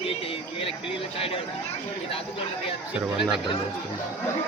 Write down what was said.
सर्वांना धन्यवाद.